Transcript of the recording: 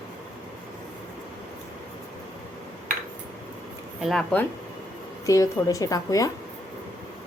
याला आपण तीळ थोडेसे टाकूया.